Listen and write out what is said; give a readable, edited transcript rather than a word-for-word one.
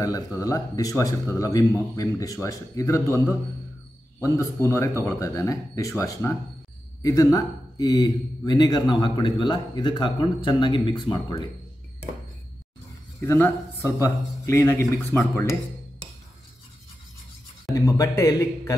ಎಲ್ಲ ಇರ್ತದಲ್ಲ, dish wash ಇರ್ತದಲ್ಲ, Vim dish wash, ಇದರದ್ದು ಒಂದು ಸ್ಪೂನ್ವರೆಗೆ ತೊಗೊಳ್ತಾ ಇದ್ದೇನೆ ಡಿಶ್ ವಾಶ್ನ. ಇದನ್ನು ಈ ವೆನಿಗರ್ ನಾವು ಹಾಕ್ಕೊಂಡಿದ್ವಲ್ಲ, ಇದಕ್ಕೆ ಹಾಕ್ಕೊಂಡು ಚೆನ್ನಾಗಿ ಮಿಕ್ಸ್ ಮಾಡ್ಕೊಳ್ಳಿ. ಇದನ್ನು ಸ್ವಲ್ಪ ಕ್ಲೀನಾಗಿ ಮಿಕ್ಸ್ ಮಾಡ್ಕೊಳ್ಳಿ. ನಿಮ್ಮ ಬಟ್ಟೆಯಲ್ಲಿ.